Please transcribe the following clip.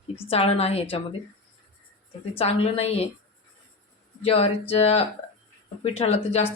किती चाळण आहे याच्यामध्ये, तर ते चांगलं नाही आहे. ज्वारीच्या पिठाला तर जास्त.